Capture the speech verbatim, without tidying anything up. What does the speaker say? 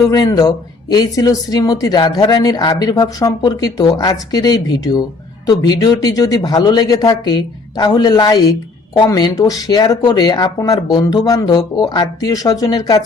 বৃন্দ, এই ছিল শ্রীমতী রাধারানীর আবির্ভাব সম্পর্কিত আজকের এই ভিডিও। তো ভিডিওটি যদি ভালো লেগে থাকে, তাহলে লাইক, কমেন্ট ও শেয়ার করে আপনার বন্ধুবান্ধব ও আত্মীয় স্বজনের কাছে।